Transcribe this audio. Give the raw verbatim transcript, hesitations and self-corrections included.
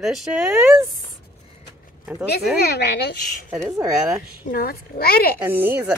Radishes. Aren't those good? This isn't a radish. That is a radish. No, it's lettuce. And these